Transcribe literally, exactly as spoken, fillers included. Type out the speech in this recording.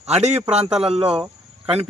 అడవి ప్రాంతాలలో కనిపి.